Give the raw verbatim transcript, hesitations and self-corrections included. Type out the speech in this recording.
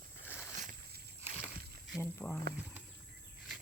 Yan po ang.